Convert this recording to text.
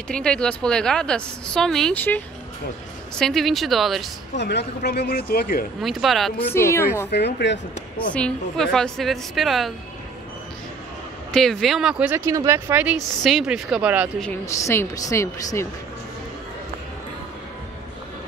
32 polegadas, somente 120 dólares. Porra, melhor que comprar o meu monitor aqui. Muito barato. Monitor, Sim, amor. Foi o mesmo preço. Porra, sim, pô, eu falo que você desesperado. TV é uma coisa que no Black Friday sempre fica barato, gente. Sempre, sempre, sempre.